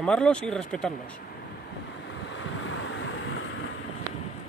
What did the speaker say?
Amarlos y respetarlos.